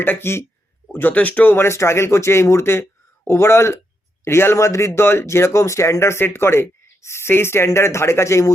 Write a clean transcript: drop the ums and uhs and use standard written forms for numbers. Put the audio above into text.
কি যথেষ্ট মানে স্ট্রাগল করছে এই মুহূর্তে। ওভারঅল রিয়াল মাদ্রিদ দল যেরকম স্ট্যান্ডার্ড সেট করে, সেই স্ট্যান্ডার্ডের ধারে কাছে এই মুহূর্তে।